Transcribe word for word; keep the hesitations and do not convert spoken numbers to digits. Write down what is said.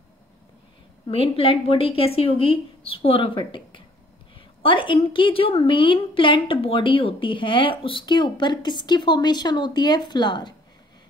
Main plant body कैसी होगी? Sporophytic. और इनकी जो main plant body होती है उसके ऊपर किसकी फॉर्मेशन होती है? फ्लावर।